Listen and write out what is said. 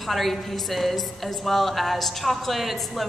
Pottery pieces, as well as chocolates, low